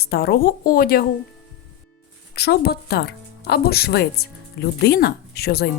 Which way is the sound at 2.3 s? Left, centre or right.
Left.